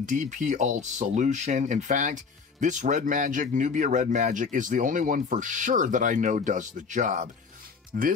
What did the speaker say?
DPAlt solution. In fact, this Red Magic, Nubia Red Magic, is the only one for sure that I know does the job. This